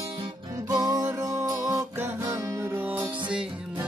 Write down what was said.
Borok kaham rok se.